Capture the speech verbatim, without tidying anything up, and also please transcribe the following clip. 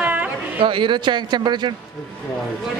Oh, you don't check temperature?